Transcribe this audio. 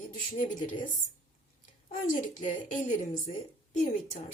Düşünebiliriz. Öncelikle ellerimizi bir miktar